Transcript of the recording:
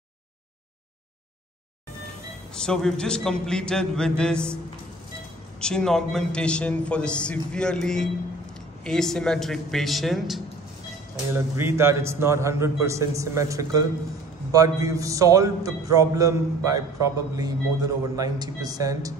So we've just completed with this chin augmentation for the severely asymmetric patient. You'll agree that it's not 100% symmetrical, but we've solved the problem by probably more than over 90%.